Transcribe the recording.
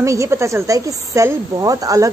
हमें ये पता चलता है कि सेल बहुत अलग।